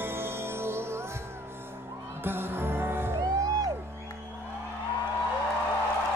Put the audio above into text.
Better.